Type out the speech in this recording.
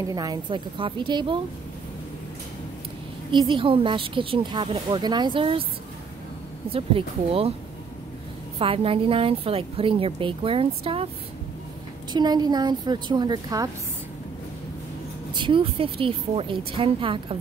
It's like a coffee table. Easy home mesh kitchen cabinet organizers. These are pretty cool. $5.99 for like putting your bakeware and stuff. $2.99 for 200 cups. $2.50 for a 10-pack of